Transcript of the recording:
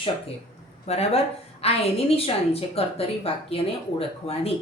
શકે, બરાબર? આ એની નિશાની છે કર્તરી વાક્યને ઓળખવાની.